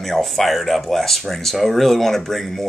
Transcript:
Me all fired up last spring, so I really want to bring more.